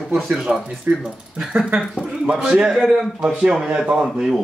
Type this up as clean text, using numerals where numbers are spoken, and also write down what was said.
Пор сержант, не стыдно? Вообще у меня талант на его.